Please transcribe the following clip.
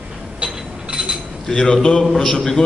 Κληρωτό προσωπικό.